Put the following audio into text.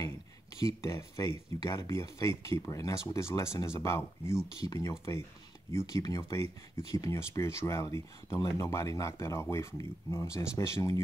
Keep that faith. You got to be a faith keeper. And that's what this lesson is about. You keeping your faith. You keeping your faith. You keeping your spirituality. Don't let nobody knock that away from you. You know what I'm saying? Especially when you